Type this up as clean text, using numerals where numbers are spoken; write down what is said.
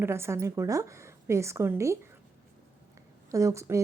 రసాన్ని కూడా వేసుకోండి. అది.